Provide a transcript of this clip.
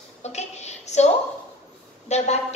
Okay, so the bacteria.